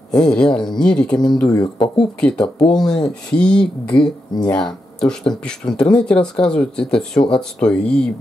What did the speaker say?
Я реально не рекомендую к покупке, это полная фигня. То, что там пишут в интернете, рассказывают, это все отстой. И